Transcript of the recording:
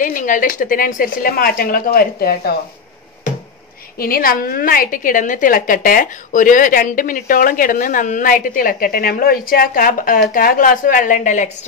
നിങ്ങളുടെ ഇഷ്ടത്തിനനുസരിച്ചുള്ള മാറ്റങ്ങളൊക്കെ വരുത്തുക കേട്ടോ. ഇനി നന്നായിട്ട് കിടന്ന് തിളക്കട്ടെ. ഒരു 2 മിനിറ്റോളം കിടന്ന് നന്നായിട്ട് തിളക്കട്ടെ. നമ്മൾ ഒഴിച്ച കാ ഗ്ലാസ് വെള്ളം ഉണ്ടല്ലോ എക്സ്ട്രാ.